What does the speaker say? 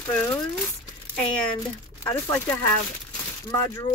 Spoons, and I just like to have my